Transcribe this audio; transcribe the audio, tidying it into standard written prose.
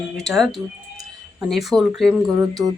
Litre দুধ, মানে full cream গরুর দুধ।